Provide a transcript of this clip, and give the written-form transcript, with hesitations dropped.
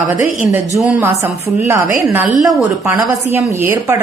அதாவது இந்த ஜூன் மாசம் ஃபுல்லாவே நல்ல ஒரு பணவசியம் ஏற்படுற.